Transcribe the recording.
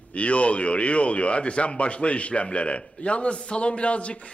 İyi oluyor, iyi oluyor. Hadi sen başla işlemlere. Yalnız salon birazcık